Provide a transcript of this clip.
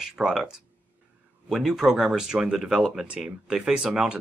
Product. When new programmers join the development team, they face a mountain.